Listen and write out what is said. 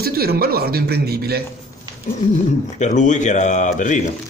Costituire un baluardo imprendibile. Per lui che era Berlino.